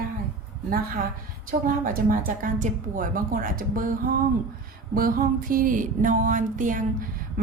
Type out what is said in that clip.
ได้นะคะ โชคลาภอาจจะมาจากการเจ็บป่วย บางคนอาจจะเบอร์ห้องที่นอนเตียง